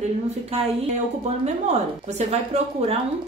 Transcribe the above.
Ele não ficar aí ocupando memória. Você vai procurar um